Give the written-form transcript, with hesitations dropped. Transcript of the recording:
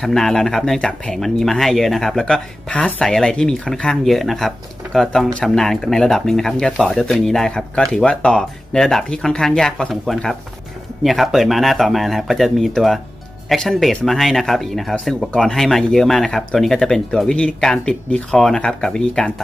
ชำนาญแล้วนะครับ เนื่องจากแผงมันมีมาให้เยอะนะครับ แล้วก็ part ใส่อะไรที่มีค่อนข้างเยอะนะครับ ก็ต้องชำนาญในระดับหนึ่งนะครับที่จะต่อเจ้าตัวนี้ได้ครับ ก็ถือว่าต่อในระดับที่ค่อนข้างยากพอสมควรครับ เนี่ยครับเปิดมาหน้าต่อมานะครับ ก็จะมีตัว Action Base มาให้นะครับอีกนะครับ ซึ่งอุปกรณ์ให้มาเยอะๆมากนะครับ ตัวนี้ก็จะเป็นตัววิธีการติด decal นะครับ กับวิธีการตัด